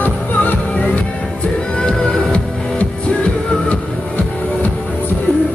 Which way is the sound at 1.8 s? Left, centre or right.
Centre.